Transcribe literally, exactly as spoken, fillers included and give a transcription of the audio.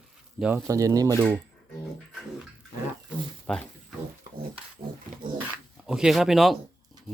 เดี๋ยวตอนเย็นนี้มาดู ไป โอเคครับพี่น้อง